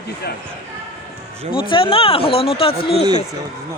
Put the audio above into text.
Вже Ну це нагло, ну та От слухайте. подивіться, от.